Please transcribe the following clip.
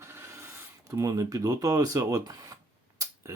Тому не підготовився. От.